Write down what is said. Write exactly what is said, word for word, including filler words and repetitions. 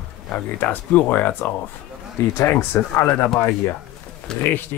Da geht das Pyroherz auf. Die Tanks sind alle dabei hier. Richtig.